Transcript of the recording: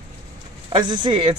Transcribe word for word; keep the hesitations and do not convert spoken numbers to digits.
As you see, it's